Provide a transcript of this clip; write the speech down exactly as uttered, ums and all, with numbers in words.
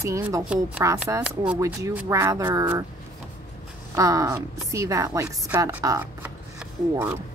Seen the whole process, or would you rather um, see that like sped up or